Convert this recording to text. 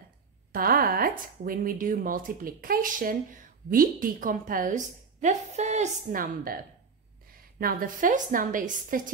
But when we do multiplication, we decompose the first number. Now the first number is 30.